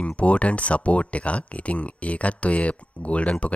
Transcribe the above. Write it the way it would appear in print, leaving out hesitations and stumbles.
Important support එකක්. ඉතින් ඒකත් ඔය ගෝල්ඩන් පොකට්.